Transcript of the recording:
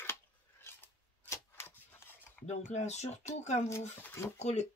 Donc là, surtout quand vous collez.